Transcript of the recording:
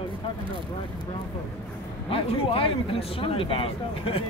You're talking about black and brown folks. Who I am concerned about.